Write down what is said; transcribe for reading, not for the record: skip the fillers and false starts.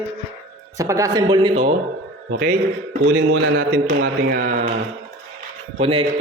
Sa pag-assemble nito, okay, kunin muna natin itong ating connector.